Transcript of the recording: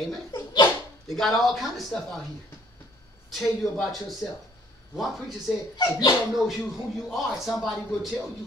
Amen. They got all kind of stuff out here. Tell you about yourself. One preacher said, if you don't know who you are, somebody will tell you.